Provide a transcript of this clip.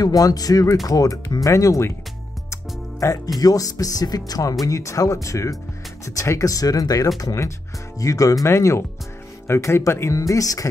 You want to record manually at your specific time when you tell it to take a certain data point, you go manual. Okay, but in this case,